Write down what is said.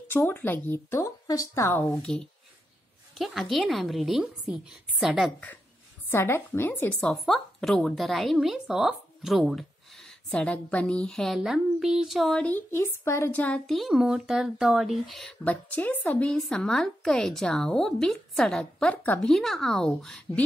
चोट लगी तो पछताओगे. Okay, again I am reading. See, sadak. Sadak means it's of a road. The rhyme is of road. सड़क बनी है लंबी चौड़ी, इस पर जाती मोटर दौड़ी। बच्चे सभी संभाल के जाओ, बीच सड़क पर कभी ना आओ।